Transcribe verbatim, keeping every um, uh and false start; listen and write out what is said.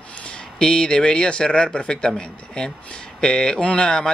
Y debería cerrar perfectamente, ¿eh? Eh, una